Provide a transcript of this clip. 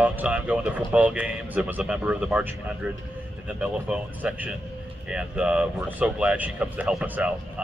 Long time going to football games and was a member of the Marching 100 in the mellophone section, and we're so glad she comes to help us out.